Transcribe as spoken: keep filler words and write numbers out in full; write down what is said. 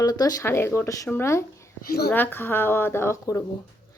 বলতো সাড়ে এগারোটার সময় আমরা খাওয়া দাওয়া করব।